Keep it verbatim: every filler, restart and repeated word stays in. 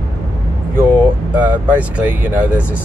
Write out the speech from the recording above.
You're uh, basically, you know, there's this